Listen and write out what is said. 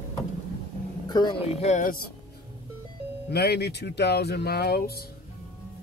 Currently has 92,000 miles.